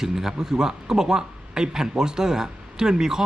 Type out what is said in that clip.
ถึงนะครับก็คือว่าก็บอกว่าไอ้แผ่นโปสเตอร์ฮะที่มันมีข้อ